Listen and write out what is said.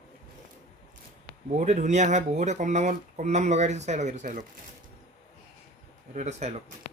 বহুতে ধুনীয়া হয়, বহুতে কম দামত, কম দাম লগাই দিছোঁ। চাই লওক, এইটো চাই লওক, এইটো এটা চাই লওক।